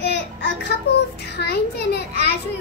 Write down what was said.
It a couple of times, and it actually